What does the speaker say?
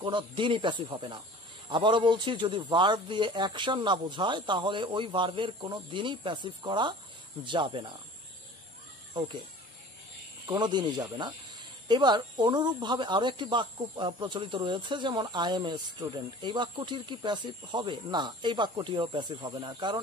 কোনো দিনই প্যাসিভ হবে না। আবারও বলছি, যদি ভার্ব দিয়ে অ্যাকশন না বোঝায় তাহলে ওই ভার্বের কোনো দিনই প্যাসিভ করা যাবে না। ওকে, কোনো দিনই যাবে না। এবার অনুরূপভাবে আরো একটি বাক্য প্রচলিত রয়েছে, যেমন I am a student. এই বাক্যটির কি প্যাসিভ হবে? না, এই বাক্যটিও প্যাসিভ হবে না, কারণ